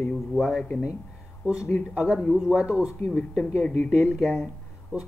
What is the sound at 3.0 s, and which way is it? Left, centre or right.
Speech, left.